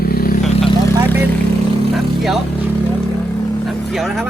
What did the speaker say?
ต่อไปเป็นน้ำเขียว น้ำเขียวนะครับ